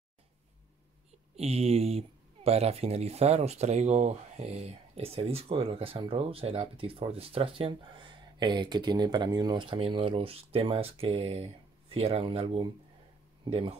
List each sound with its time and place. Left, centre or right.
1.3 s speech: right